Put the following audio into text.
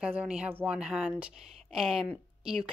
Because I only have one hand. You